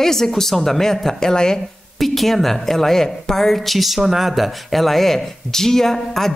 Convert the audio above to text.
Execução da meta, ela é pequena, ela é particionada, ela é dia a